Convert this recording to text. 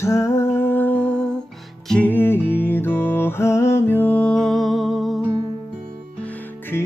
기도하며.